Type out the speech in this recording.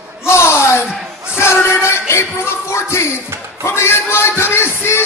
Live, Saturday night, April the 14th, from the NYWC